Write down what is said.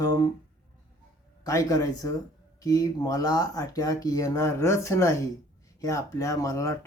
काय करायचं की मला अटॅक येणारच नाही हे आपल्या मनाला.